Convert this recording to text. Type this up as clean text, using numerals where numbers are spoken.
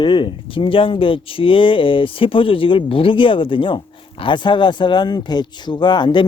김장배추의 세포 조직을 무르게 하거든요. 아삭아삭한 배추가 안 됩니다.